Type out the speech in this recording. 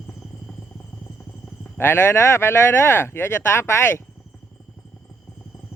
ไปเลยเนอะไปเลยเนอะเดี๋ยวจะตามไป